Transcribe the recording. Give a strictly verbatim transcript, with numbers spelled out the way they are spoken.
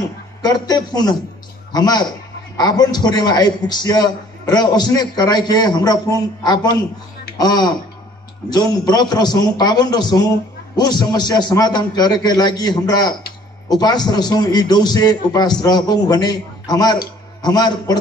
करते फुन हमार आपन ठोरेमा आइपुग्सिय र ओसने कराइके हमरा फुन आपन जोन व्रत रसौँ, पावन रसौँ, ऊ समस्या समाधान करेके लागि हमरा उपास रसौँ। यी डौसे उपास रहबौँ भने हमार हमार।